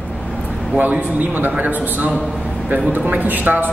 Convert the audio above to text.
O Aloysio Lima, da Rádio Assunção, pergunta como é que está a